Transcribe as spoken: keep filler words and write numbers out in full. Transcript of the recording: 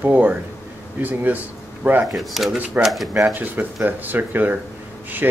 Board using this bracket. So this bracket matches with the circular shape.